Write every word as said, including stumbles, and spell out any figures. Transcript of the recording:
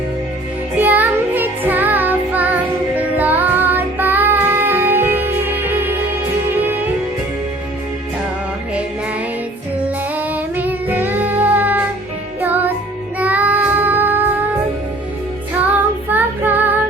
ย้ำให้เธอฟังตลอดไป ต่อให้ในทะเลไม่เหลือหยดน้ำ ท้องฟ้าคราม